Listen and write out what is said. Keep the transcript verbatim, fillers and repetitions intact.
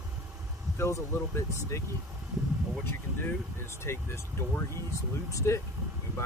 Feels a little bit sticky, but what you can do is take this Door Ease lube stick. You can buy